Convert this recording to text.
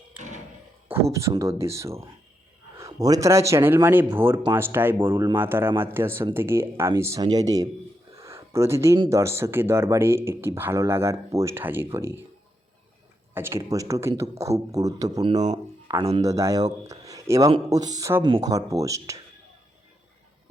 খুব সুন্দর দৃশ্য। ভোরতারা চ্যানেল মানে ভোর 5টায় বরুল মা তারা মাতৃআশ্রম থেকে আমি সঞ্জয় দেব প্রতিদিন দর্শকের দরবারে একটি ভালো লাগার পোস্ট হাজির করি। আজকের পোস্টও কিন্তু খুব গুরুত্বপূর্ণ, আনন্দদায়ক এবং উৎসব মুখর পোস্ট।